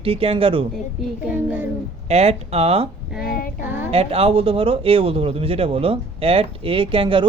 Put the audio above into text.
একটি ক্যাঙ্গারু। একটি kangaroo. At a. At a. At আ বলতে পারো, এ বলতে পারো, তুমি যেটা বলো। At a kangaroo.